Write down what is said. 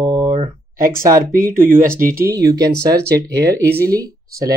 For XRP to USDT, you can search it here easily. Select.